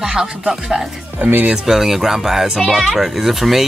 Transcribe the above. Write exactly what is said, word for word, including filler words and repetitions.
House in Bloxburg. Amelia's building a grandpa house in Bloxburg. Is it for me?